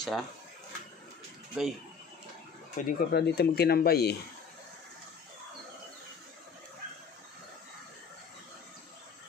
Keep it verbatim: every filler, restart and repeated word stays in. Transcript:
Ha? Okay. Pwede ka pala dito magtinambay eh.